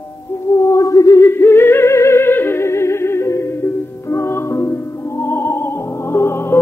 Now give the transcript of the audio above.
Возле берега.